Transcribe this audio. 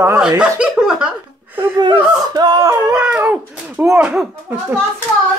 Right. You are. Oh, wow! Wow! One last one.